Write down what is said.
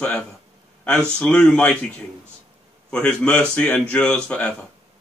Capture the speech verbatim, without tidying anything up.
Forever, and slew mighty kings, for his mercy endures forever.